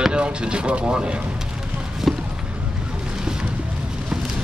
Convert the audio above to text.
这拢剩一寡寡尔。